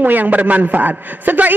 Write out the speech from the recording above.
Yang bermanfaat. Setelah